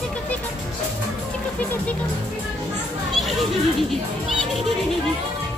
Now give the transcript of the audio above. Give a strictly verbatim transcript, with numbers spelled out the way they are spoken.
Tickle, tickle. Tickle, tickle, tickle.